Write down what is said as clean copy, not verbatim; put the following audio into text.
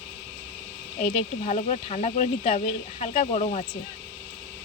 এইটা একটু ভালো করে ঠান্ডা করে নিতে হবে, হালকা গরম আছে।